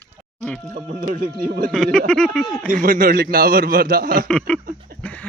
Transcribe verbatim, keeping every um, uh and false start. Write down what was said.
ನಮ್ಮನ್ನ ನೋಡ್ಲಿಕ್ಕೆ ನೀವು ಬಂದಿದ್ದೀರಾ, ನಿಮ್ಮನ್ನ ನೋಡ್ಲಿಕ್ಕೆ ನಾವು ಬರ್ಬಾರ್ದಾ?